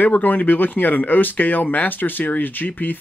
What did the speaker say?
Today we're going to be looking at an O-Scale Master Series GP.